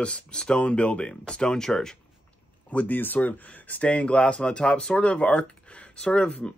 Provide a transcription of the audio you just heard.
Stone building, stone church, with these sort of stained glass on the top, sort of